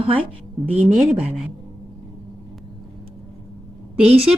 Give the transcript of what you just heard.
হয় দিনের বেলায়। 23শে।